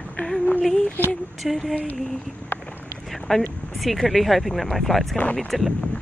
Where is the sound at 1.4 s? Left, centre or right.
Centre.